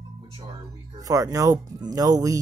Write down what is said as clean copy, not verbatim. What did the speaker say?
Which are weaker. For no reason.